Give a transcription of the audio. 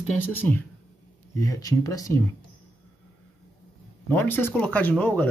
Resistência assim. E retinho pra cima. Na hora de vocês colocar de novo, galera,